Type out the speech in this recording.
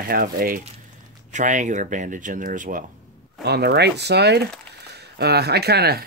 I have a triangular bandage in there as well. On the right side, I kind of